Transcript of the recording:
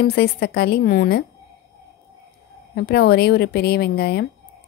Size தக்காளி 3, அப்புறம் ஒரே ஒரு பெரிய வெங்காயம்.